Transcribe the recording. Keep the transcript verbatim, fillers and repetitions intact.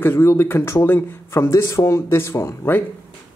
Because we will be controlling from this phone, this phone, right?